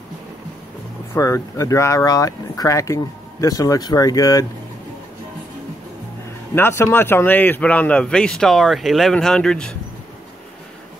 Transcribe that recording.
For a dry rot, cracking. This one looks very good. Not so much on these, but on the V-Star 1100s.